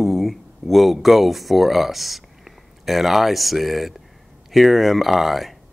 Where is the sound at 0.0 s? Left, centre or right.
Centre.